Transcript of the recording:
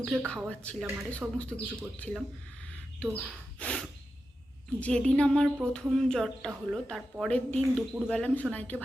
উঠে খাওয়াচ্ছিলাম, আরে সমস্ত কিছু করছিলাম। তো যেদিন আমার প্রথম জ্বরটা হলো তার পরের দিন দুপুরবেলা আমি সোনাইকে